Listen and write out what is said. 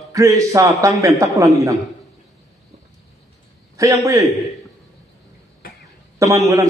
Khrista tangpem takpulan inang. Hüyangpoi teman moilan.